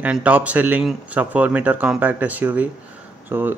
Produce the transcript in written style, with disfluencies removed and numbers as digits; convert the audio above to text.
And top selling sub 4 meter compact SUV. So.